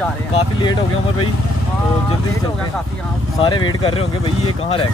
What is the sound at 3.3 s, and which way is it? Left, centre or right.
Speech, centre.